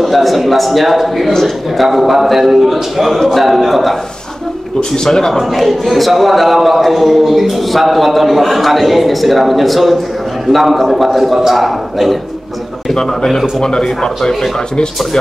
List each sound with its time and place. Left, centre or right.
0.0 s a man's voice: centre
4.9 s speech: left
5.3 s a man's voice: centre
12.9 s speech: left